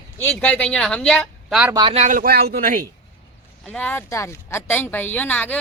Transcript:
એ જ ખાલી ત્રણ જણા સમજ્યા? તાર બહાર ના આગળ કોઈ આવતું નહીં. એટલે આ તારી આ ત્રણ ભાઈઓ ને આગળ.